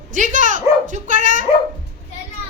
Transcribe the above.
জিকো, চুপ করো।